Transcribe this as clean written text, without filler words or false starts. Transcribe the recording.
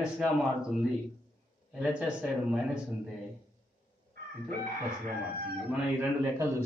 మైనస్గా మారుతుంది. LHS side minus ఉంటే ఇటు ప్లస్గా మారుతుంది. మనం ఈ రెండు లెక్కలు.